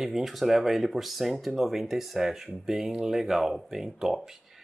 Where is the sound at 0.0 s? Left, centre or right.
Centre.